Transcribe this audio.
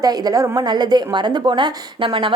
இதெல்லாம் ரொம்ப நல்லது. மறந்து போன நம்ம.